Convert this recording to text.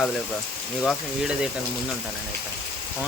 కాదులే బ్రో, మీకోసం వీడియో తీయటానికి ముందు ఉంటాను నేనైతే.